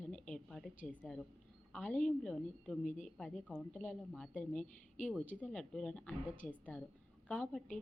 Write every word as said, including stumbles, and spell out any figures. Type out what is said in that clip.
ఏర్పాటు చేశారు. ఆలయంలోని తొమ్మిది, పది కౌంటర్లలో మాత్రమే ఈ ఉచిత లడ్డూలను అందజేస్తారు. కాబట్టి.